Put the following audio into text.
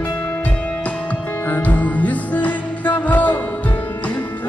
I know you think I'm holding you.